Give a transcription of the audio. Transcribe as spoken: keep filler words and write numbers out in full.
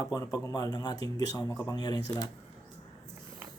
Po ng pagmamahal ng ating Diyos ang makapangyarihan sa lahat.